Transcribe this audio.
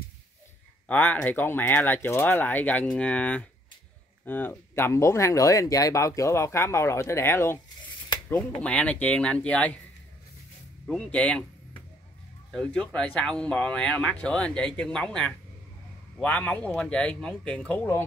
Đó thì con mẹ là chữa lại gần tầm 4 tháng rưỡi anh chị, bao chữa bao khám bao lòi tới đẻ luôn. Rúng con mẹ này chuyền nè anh chị ơi, rúng chuyền từ trước lại sau con bò mẹ là mát sữa anh chị, chân móng nè, quá móng luôn anh chị, móng kiền khú luôn.